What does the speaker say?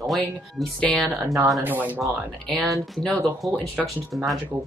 Annoying. We stan a non-annoying Ron. And you know, the whole introduction to the magical